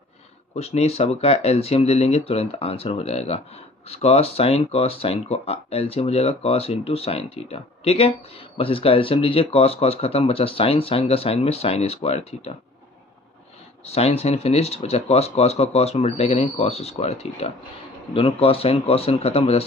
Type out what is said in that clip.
कुछ नहीं, सबका एलसीएम ले लेंगे, तुरंत आंसर हो जाएगा। Cos sine cos sine को एलसीएम हो जाएगा cos into sine theta, ठीक है। बस इसका एलसीएम लीजिए, कॉस कॉस खत्म, बचा साइन, साइन का साइन में sine square theta, sine sine finished, बचा कॉस, कॉस का कॉस में मल्टीप्लाई करेंगे cos square theta, दोनों cos sine cos sine खत्म, बचा।